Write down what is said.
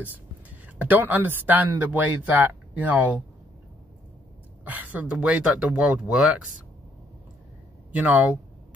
I don't understand the way that, you know, the way that the world works. You know,